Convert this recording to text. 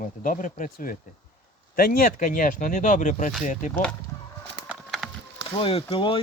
Добре працюєте? Та ні, звісно, не добре працюєте, бо свою пилою.